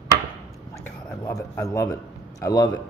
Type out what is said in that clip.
Oh my God, I love it. I love it. I love it.